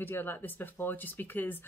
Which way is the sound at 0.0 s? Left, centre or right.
Left.